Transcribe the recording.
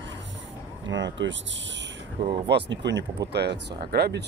То есть вас никто не попытается ограбить.